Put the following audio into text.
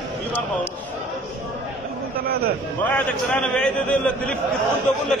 دي 4.5. 3. وقاعد أكتر أنا بعيد دي تلف كنت أقول لك.